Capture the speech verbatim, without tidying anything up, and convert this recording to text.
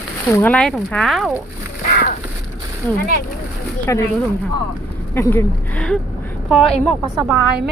ถุงอะไรถุงเท้า อืม นั่นแหละ ก็ได้รู้ถุงเท้ากางเกง พอเองบอกว่าสบาย